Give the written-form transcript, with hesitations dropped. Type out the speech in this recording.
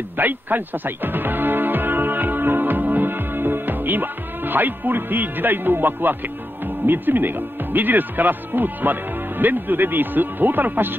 大感謝祭。今ハイクオリティ時代の幕開け。三峯がビジネスからスポーツまでメンズレディーストータルファッション。